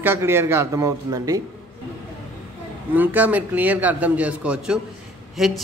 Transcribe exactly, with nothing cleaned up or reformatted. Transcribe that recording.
ఇంకా క్లియర్గా అర్థమవుతుందండి, ఇంకా మీరు క్లియర్గా అర్థం చేసుకోవచ్చు. హెచ్.